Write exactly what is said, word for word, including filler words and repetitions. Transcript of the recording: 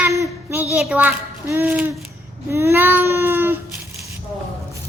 มีกี่ตัวอืมหนึ่ง